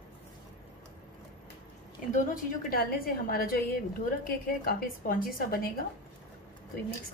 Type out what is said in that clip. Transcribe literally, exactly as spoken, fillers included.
इन दोनों चीज़ों के डालने से हमारा जो ये भटूरा केक है काफ़ी स्पॉन्जी सा बनेगा। तो ये मिक्स।